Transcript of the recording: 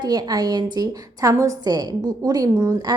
뒤에 ing, 자물쇠, 우리 문.